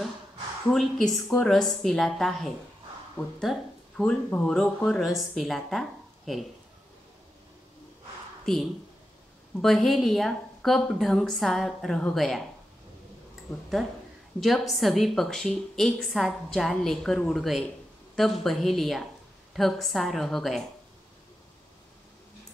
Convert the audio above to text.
फूल किसको रस पिलाता है? उत्तर, फूल भंवरों को रस पिलाता है। 3. बहेलिया कब ढंग सा रह गया? उत्तर, जब सभी पक्षी एक साथ जाल लेकर उड़ गए तब बहेलिया ठग सा रह गया।